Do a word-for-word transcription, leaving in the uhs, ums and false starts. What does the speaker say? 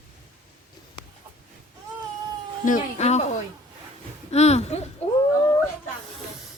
นึกเอา เออ อู้